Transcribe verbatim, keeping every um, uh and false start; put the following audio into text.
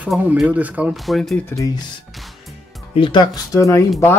Alfa Romeo da escala um por quarenta e três. Ele tá custando aí embaixo.